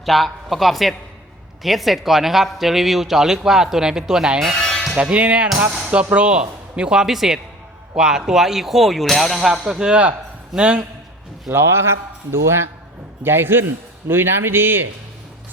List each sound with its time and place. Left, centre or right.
0.0 s speech: centre
4.5 s music: centre
4.9 s speech: right
11.5 s a man's voice: right